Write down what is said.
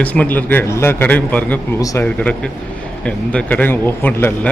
பேஸ்மெண்ட்டில் இருக்க எல்லா கடையும் பாருங்கள் க்ளோஸ் ஆகி கிடக்கு. எந்த கடையும் ஓப்பனில் இல்லை.